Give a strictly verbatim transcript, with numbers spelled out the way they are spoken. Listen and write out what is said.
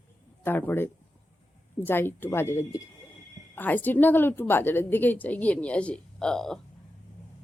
তারপরে যাই একটু বাজারের দিকে, হাই স্ট্রিট না গেলেও একটু বাজারের দিকেই যাই, গিয়ে নিয়ে আসি। আহ।